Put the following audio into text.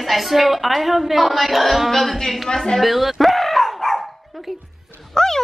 So I have been. Oh my god, I'm gonna do it myself. Okay.